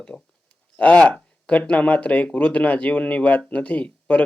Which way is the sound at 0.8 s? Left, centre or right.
Centre.